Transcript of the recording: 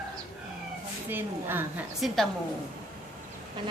สิ้นฮะสิ้นตะโม